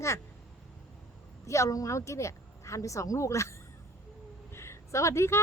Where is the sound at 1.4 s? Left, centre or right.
Left.